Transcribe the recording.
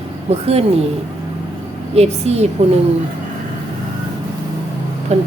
เมื่อคืนนี้ FC ผู้หนึ่ง เพิ่น